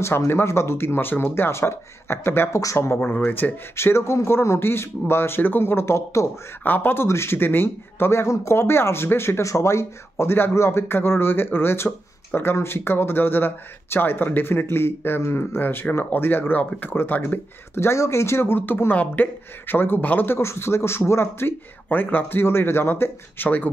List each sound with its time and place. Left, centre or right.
0.0 s speech: left
2.6 s speech: left
3.0 s speech: left
3.7 s speech: left
6.6 s speech: left
17.7 s speech: left